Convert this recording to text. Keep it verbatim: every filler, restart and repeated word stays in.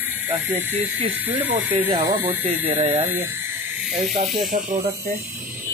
काफ़ी अच्छी, इसकी स्पीड बहुत तेज़ है, हवा बहुत तेज़ दे रहा है यार ये। ये काफ़ी अच्छा प्रोडक्ट है।